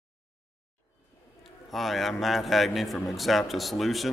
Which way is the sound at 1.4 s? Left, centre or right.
Centre.